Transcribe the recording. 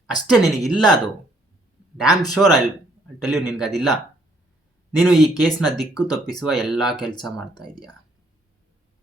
ಅಷ್ಟೇ, ನಿನಗಿಲ್ಲ ಅದು. Damn sure I tell you, ನಿನ್ಗದಿಲ್ಲ. ನೀನು ಈ ಕೇಸ್ನ ದಿಕ್ಕು ತಪ್ಪಿಸುವ ಎಲ್ಲ ಕೆಲಸ ಮಾಡ್ತಾ ಇದೀಯ.